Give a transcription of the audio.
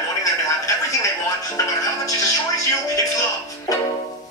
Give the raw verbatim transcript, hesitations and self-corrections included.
Wanting them to have everything they want, no matter how much it destroys you, it's love.